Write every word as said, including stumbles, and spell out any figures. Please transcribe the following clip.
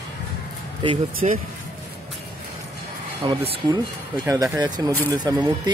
এই হচ্ছে আমাদের স্কুল, ওইখানে দেখা যাচ্ছে নজরুল ইসলামের মূর্তি।